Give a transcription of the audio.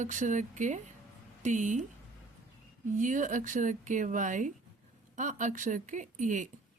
ಅಕ್ಷರಕ್ಕೆ ಟಿ, ಯ ಅಕ್ಷರಕ್ಕೆ ವೈ, ಅ ಅಕ್ಷರಕ್ಕೆ ಎ.